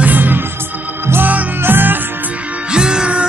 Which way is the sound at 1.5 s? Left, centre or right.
Right.